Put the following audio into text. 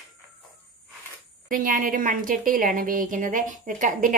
ഇത് ഞാനൊരു മൺചട്ടിയിലാണ് വേവിക്കുന്നത്. ഇതിന്റെ